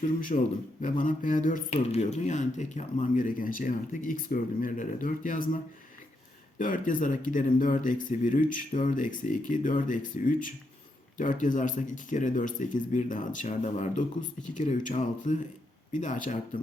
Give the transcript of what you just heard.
Oluşturmuş oldum. Ve bana P4 soruluyordu. Yani tek yapmam gereken şey artık x gördüğüm yerlere 4 yazmak. 4 yazarak gidelim. 4 eksi 1 3, 4 eksi 2, 4 eksi 3. 4 yazarsak 2 kere 4 8, bir daha dışarıda var 9. 2 kere 3 6. Bir daha çarptım.